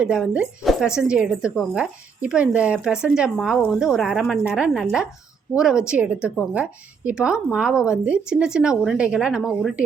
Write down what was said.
இதை வந்து பிசைஞ்சு எடுத்துக்கோங்க. இப்போ இந்த பிசைஞ்ச மாவை வந்து ஒரு அரை மணி நேரம் நல்லா ஊற வச்சு எடுத்துக்கோங்க. இப்போ மாவை வந்து சின்ன சின்ன உருண்டைகளாக நம்ம உருட்டி.